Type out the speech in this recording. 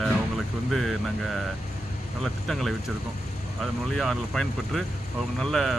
அவங்களுக்கு வந்து நாங்கள் நல்ல திட்டங்களை வச்சுருக்கோம். அதன் வழியாக அதில் பயன்பெற்று அவங்க நல்ல.